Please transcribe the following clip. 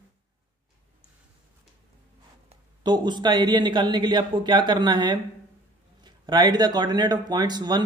तो उसका एरिया निकालने के लिए आपको क्या करना है, write the coordinate of points 1,